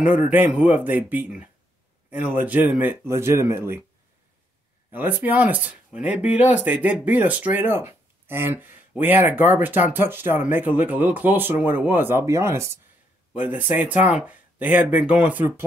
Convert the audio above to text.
Notre Dame, who have they beaten? In a legitimately. And let's be honest, when they beat us, they did beat us straight up. And we had a garbage time touchdown to make it look a little closer than what it was, I'll be honest. But at the same time, they had been going through